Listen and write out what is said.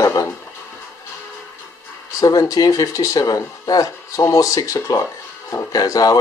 17:57. It's almost 6 o'clock. Okay, so I